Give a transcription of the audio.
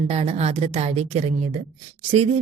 കൊണ്ടാണ് ആതിര താഴേക്കിറങ്ങിയത്. ശ്രീദേവി.